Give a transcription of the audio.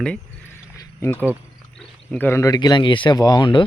ఇంకో 2 డిగ్రీలు వేస్తే బాగుండు.